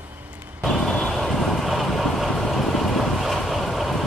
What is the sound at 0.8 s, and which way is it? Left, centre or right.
Vehicle, centre.